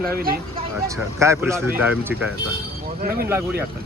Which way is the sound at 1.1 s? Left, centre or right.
Centre.